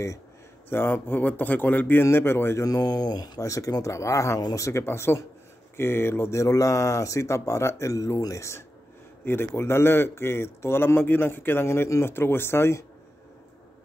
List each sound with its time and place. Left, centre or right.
0.7 s a man's voice: left
2.6 s speech: left
3.4 s a man's voice: left
4.4 s speech: left
4.6 s a man's voice: left
9.2 s a man's voice: left